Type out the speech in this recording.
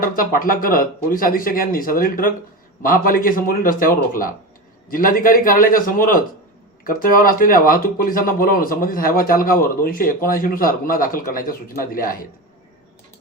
ट्रकचा पाठलाग करत पोलीस अधीक्षक यांनी सदरील ट्रक महापालिकेसमोरील रस्त्यावर रोखला. जिल्हाधिकारी कार्यालयाच्या समोरच कर्तव्यावर असलेल्या वाहतूक पोलिसांना बोलावून संबंधित हायवा चालकावर 279 नुसार गुन्हा दाखल करण्याच्या सूचना दिल्या आहेत.